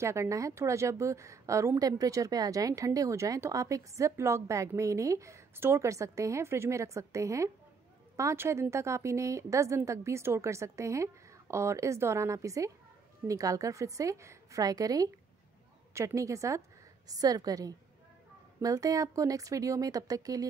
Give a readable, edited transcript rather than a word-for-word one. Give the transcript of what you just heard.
क्या करना है, थोड़ा जब रूम टेम्परेचर पे आ जाएं, ठंडे हो जाएं, तो आप एक zip lock bag में इन्हें स्टोर कर सकते हैं, फ्रिज में रख सकते हैं। 5-6 दिन तक आप इन्हें 10 दिन तक भी स्टोर कर सकते हैं। और इस दौरान आप इसे निकाल कर फ्रिज से फ्राई करें, चटनी के साथ सर्व करें। मिलते हैं आपको नेक्स्ट वीडियो में, तब तक के लिए।